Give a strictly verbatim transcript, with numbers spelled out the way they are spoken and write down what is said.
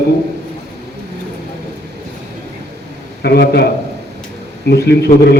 తర్వాత ముస్లిం సోదరులకు.